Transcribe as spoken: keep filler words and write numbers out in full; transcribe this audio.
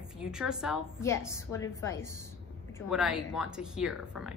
Future self? Yes, what advice would you want to What I hear? want to hear from my